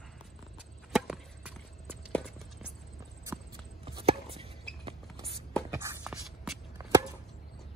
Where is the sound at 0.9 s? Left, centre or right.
Centre.